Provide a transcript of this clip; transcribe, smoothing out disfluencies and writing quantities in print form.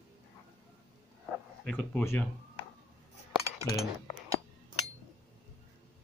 Ikot po siya. Ayan.